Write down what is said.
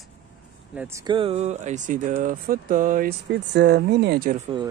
Let's go. I see the food toys, pizza, miniature food.